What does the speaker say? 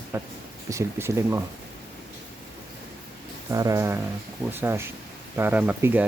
At pisil-pisilin mo para kusa, para mapiga.